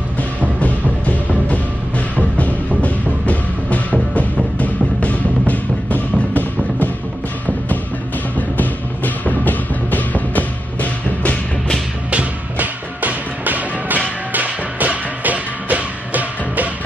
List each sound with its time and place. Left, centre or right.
0.6 s music: left
8.4 s music: left
12.1 s music: right